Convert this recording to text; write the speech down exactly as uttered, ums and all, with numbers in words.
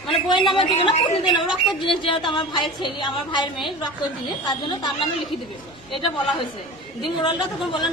মানে বইয়ের নামে দিবে না, পত্নীদের নামে। রক্তের জিনিস যেহেতু আমার ভাইয়ের ছেলে, আমার ভাইয়ের মেয়ে, রক্তের জিনিস, তার জন্য তার নামে লিখে দিবে, এটা বলা হয়েছে। দিয়ে মোড়লটা তখন বললেন।